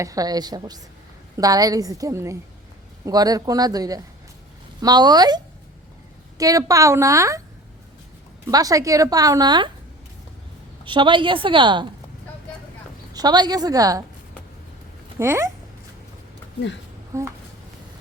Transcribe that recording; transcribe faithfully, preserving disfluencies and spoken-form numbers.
এসে পড়ছে, দাঁড়াই রয়েছে কেমনে ঘরের কোনা দইরা। মা ওই কে পাও না বাসায়, কে পাও না? সবাই গেছে গা, সবাই গেছে গা। হ্যাঁ। না।